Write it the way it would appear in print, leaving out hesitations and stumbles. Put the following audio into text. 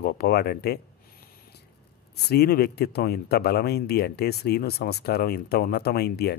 గొప్పవాడంటే, శ్రీను వ్యక్తిత్వం ఇంత బలమైంది అంటే, శ్రీను సంస్కారం ఇంత ఉన్నతమైంది.